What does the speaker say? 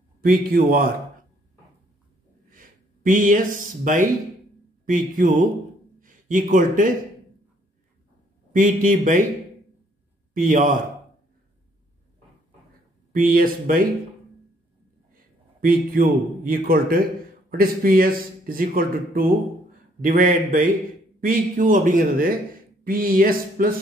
PQR. PS by PQ equal to PT by PR. PS by PQ equal to, what is PS? Is equal to 2 divided by PQ அப்படிங்கிறது PS plus.